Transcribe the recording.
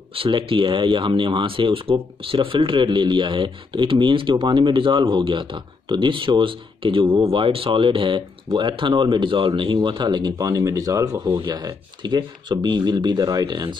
Select किया है या हमने वहाँ से उसको सिर्फ फिल्ट्रेट ले लिया है, तो it means कि वो पानी में डिज़ोल्व हो गया था। तो this shows कि जो वो वाइट सॉलिड है वो एथेनॉल में डिज़ोल्व नहीं हुआ था, लेकिन पानी में डिज़ोल्व हो गया है। ठीक है, so B will be the right answer.